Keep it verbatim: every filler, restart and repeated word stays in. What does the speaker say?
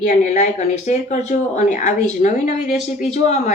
વિડીયાને like અને share કરજો અને આવી જ નવી નવી રેસીપી જોવા માટે.